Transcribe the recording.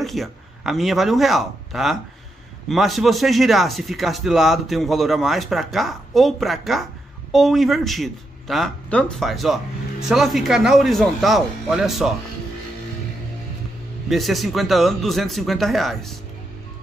Aqui, ó. A minha vale R$1, tá? Mas se você girasse e ficasse de lado, tem um valor a mais pra cá, ou pra cá, ou invertido, tá? Tanto faz, ó. Se ela ficar na horizontal, olha só. BC 50 anos, R$ 250.